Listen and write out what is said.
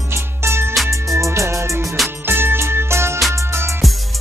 ஓராரிரோ.